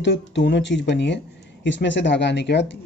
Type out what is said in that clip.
तो दोनों चीज़ बनी है। इसमें से धागा आने के बाद।